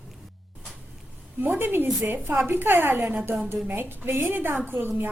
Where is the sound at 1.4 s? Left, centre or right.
Right.